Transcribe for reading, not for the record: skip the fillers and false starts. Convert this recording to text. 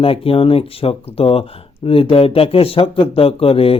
নাকি অনেক শক্ত, হৃদয়টাকে শক্ত করে।